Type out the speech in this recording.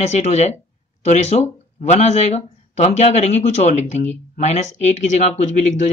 -8 हो जाए तो रेशो 1 आ जाएगा। तो हम क्या करेंगे, कुछ और लिख देंगे, -8 की जगह आप कुछ भी लिख दो।